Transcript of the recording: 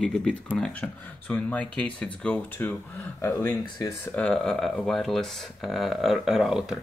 Gigabit connection. So in my case it's go to Linksys wireless router.